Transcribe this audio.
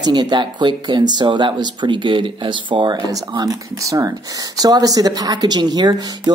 It that quick, and so that was pretty good as far as I'm concerned. So obviously the packaging here, you'll